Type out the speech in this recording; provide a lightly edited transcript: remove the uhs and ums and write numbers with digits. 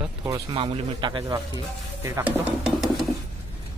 थोडंसं मामूली मीठ टाकायचं बाकी आहे, ते टाकतो.